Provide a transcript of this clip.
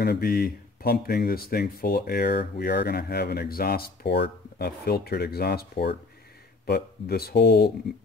Going to be pumping this thing full of air. We are going to have an exhaust port, a filtered exhaust port, but this whole